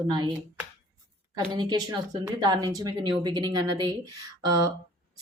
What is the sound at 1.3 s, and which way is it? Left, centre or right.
Speech, centre.